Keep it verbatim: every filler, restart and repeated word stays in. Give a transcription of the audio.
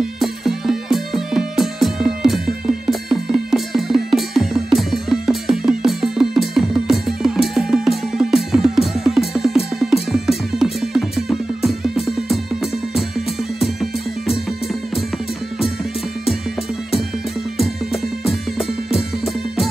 (no speech)